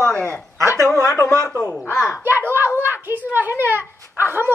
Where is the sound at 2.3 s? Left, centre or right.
Right.